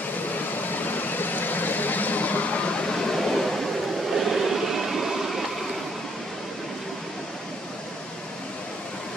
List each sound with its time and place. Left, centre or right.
0.6 s vehicle: left
2.9 s a sound: centre
4.1 s vehicle: centre